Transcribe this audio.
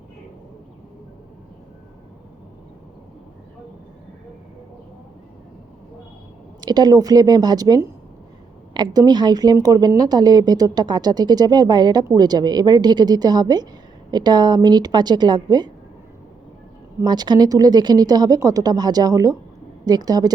এটা লো ফ্লেমে ভাজবেন, একদমই হাই ফ্লেম করবেন না, তাহলে ভেতরটা কাঁচা থেকে যাবে আর বাইরেটা পুড়ে যাবে। এবারে ঢেকে দিতে হবে, এটা মিনিট 5 লাগবে। মাঝখানে তুলে দেখে নিতে হবে কতটা ভাজা হলো, দেখতে হবে।